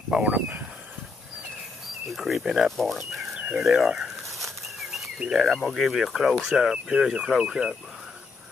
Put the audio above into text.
On them. We're creeping up on them. Here they are. See that? I'm gonna give you a close-up. Here's a close-up.